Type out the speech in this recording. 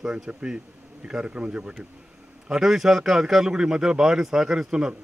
అని చెప్పి ఈ కార్యక్రమం చేపట్టింది. అటవీ శాఖ అధికారులు కూడా ఈ మధ్యలో బాగానే సహకరిస్తున్నారు.